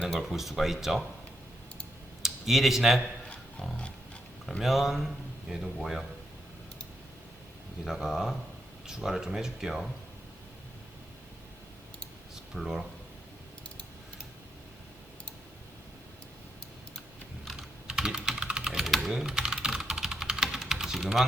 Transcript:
걸 볼 수가 있죠. 이해되시나요? 그러면 얘도 뭐예요? 여기다가 추가를 좀 해줄게요. Explorer git add 지금 한.